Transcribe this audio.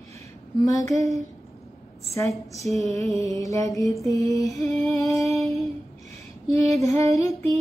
मगर सच्चे लगते हैं। ये धरती।